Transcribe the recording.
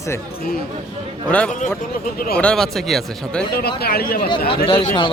ওটার বাচ্চা কি আছে সাথে? ওটার বাচ্চা আড়িয়া বাচ্চা। দুটারই ষাঁড়।